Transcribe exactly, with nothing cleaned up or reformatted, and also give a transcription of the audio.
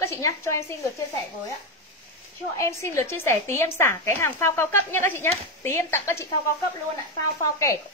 Các chị nhá, cho em xin lượt chia sẻ với ạ. Cho em xin lượt chia sẻ, tí em xả cái hàng phao cao cấp nhá các chị nhá. Tí em tặng các chị phao cao cấp luôn ạ, phao phao kẻ.